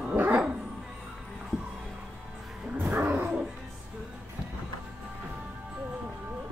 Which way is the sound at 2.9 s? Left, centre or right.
Right.